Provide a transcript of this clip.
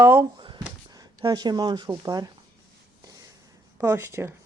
To się mąż uparł. Pościel.